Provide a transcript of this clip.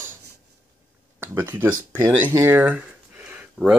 But you just pin it here, rub